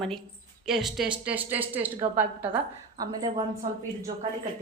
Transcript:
ಮನೆ ಎಷ್ಟು ಎಷ್ಟು ಎಷ್ಟು ಎಷ್ಟು ಎಷ್ಟು ಗಬ್ಬಾಗ್ಬಿಟ್ಟದ. ಆಮೇಲೆ ಒಂದು ಸ್ವಲ್ಪ ಇದು ಜೋಕಾಲಿ ಕಟ್ಟಿ.